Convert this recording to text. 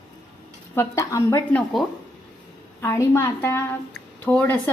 फक्त आंबट नको. आणि मग आता थोडंसं.